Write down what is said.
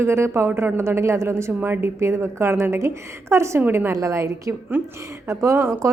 Sugar powder ഉണ്ടെന്നുണ്ടെങ്കിൽ അതിലൊന്ന് ചുമ്മാ ഡിപ്പ് ചെയ്ത് വെക്കുകയാണെന്നുണ്ടെങ്കിൽ കുറച്ചും കൂടി നല്ലതായിരിക്കും. അപ്പോൾ.